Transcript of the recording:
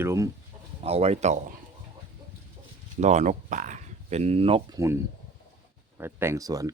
ลุ้มเอาไว้ต่อ ล่อนกป่าเป็นนกหุ่น ไว้แต่งสวน